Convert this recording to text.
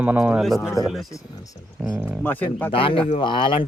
మనం వెళ్ళొచ్చు కదా. దాన్ని అలాంటి.